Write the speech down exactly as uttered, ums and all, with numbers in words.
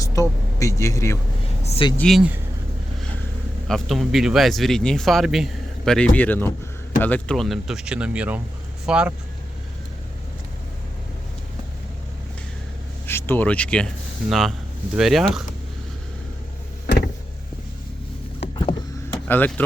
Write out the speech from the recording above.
Стоп, підігрів сидінь. Автомобіль весь в рідній фарбі, перевірено електронним товщиноміром фарб. Шторочки на дверях. Електро